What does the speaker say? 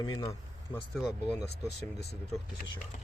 Заміна мастила була на 173 тисячах.